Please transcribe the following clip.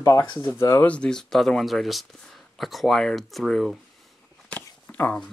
Boxes of those. These other ones are just acquired through